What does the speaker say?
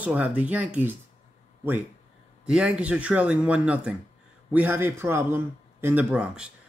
Also have the Yankees. Wait, the Yankees are trailing 1-0. We have a problem in the Bronx.